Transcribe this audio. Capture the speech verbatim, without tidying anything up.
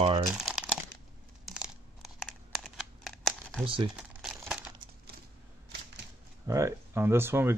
We'll see. All right, on this one we